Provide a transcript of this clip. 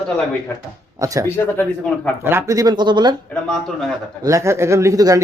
টাকা লাগবে এই খাটটা। আচ্ছা, 20,000 টাকা নিচে কোনো খাট। আর আপনি দিবেন কত বলেন? এটা মাত্র 9,000 টাকা। লেখা এখানে লিখিত গ্যারান্টি।